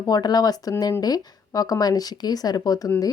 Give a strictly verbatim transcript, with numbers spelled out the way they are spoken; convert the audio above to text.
పూటలా వస్తుందండి, ఒక మనిషికి సరిపోతుంది.